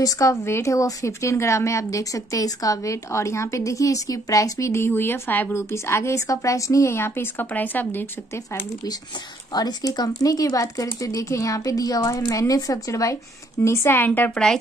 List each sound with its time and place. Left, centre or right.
0.0 s a woman's voice: left
9.5 s speech: left
14.3 s speech: centre